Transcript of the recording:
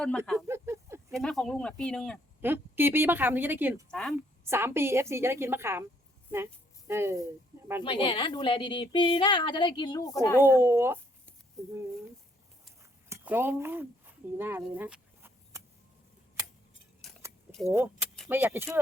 ต้นมะขามเห็นไหมของลุงอ่ะปีนึงอ่ะ ฮะกี่ปีมะขามถึงจะได้กิน สาม 3 ปี FC จะได้กินมะขามนะเออบ้าน ไม่แน่นะดูแลดีๆ ปีหน้าอาจจะได้กินลูกก็ได้ โอ้โห นะ อื้อหือโอ้ยปีหน้าเลยนะโอ้โหไม่อยากจะเชื่อ